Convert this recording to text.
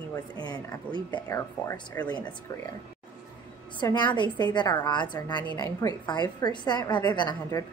He was in, I believe, the Air Force early in his career. So now they say that our odds are 99.5% rather than 100%.